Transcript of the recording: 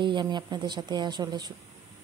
আমি আপনাদের সাথে আসলে।